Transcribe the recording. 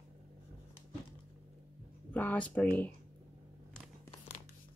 Raspberry.